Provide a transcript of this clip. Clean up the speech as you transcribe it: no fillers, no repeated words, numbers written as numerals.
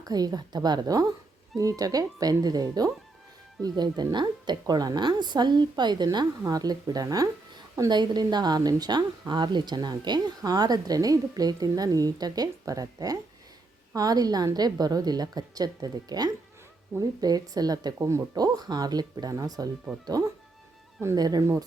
ಕೈಗೆ ಹತ್ತಬಾರ್ದು. ನೀಟಾಗಿ ಬೆಂದಿದೆ ಇದು. ಈಗ ಇದನ್ನು ತೆಕ್ಕೊಳ್ಳೋಣ. ಸ್ವಲ್ಪ ಇದನ್ನು ಆರ್ಲಿಕ್ಕೆ ಬಿಡೋಣ. ಒಂದು 5ರಿಂದ 6 ನಿಮಿಷ ಆರಲಿ ಚೆನ್ನಾಗಿ. ಆರಿದ್ರೇ ಇದು ಪ್ಲೇಟಿಂದ ನೀಟಾಗಿ ಬರುತ್ತೆ. ಆರಿಲ್ಲ ಅಂದರೆ ಬರೋದಿಲ್ಲ, ಕಚ್ಚತ್ತೆ ಅದಕ್ಕೆ. ನೋಡಿ, ಪ್ಲೇಟ್ಸ್ ಎಲ್ಲ ತೆಕ್ಕೊಂಬಿಟ್ಟು ಆರ್ಲಿಕ್ಕೆ ಬಿಡೋಣ ಸ್ವಲ್ಪ ಹೊತ್ತು, ಒಂದು 2-3.